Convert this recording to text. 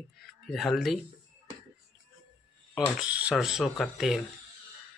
फिर हल्दी और सरसों का तेल।